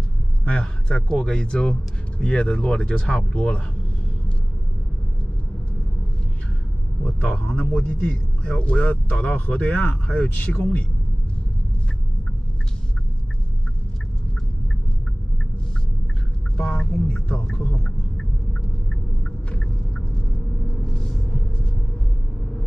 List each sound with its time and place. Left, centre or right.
0.5 s speech: centre
7.1 s speech: left
16.5 s speech: centre
17.1 s a sound: centre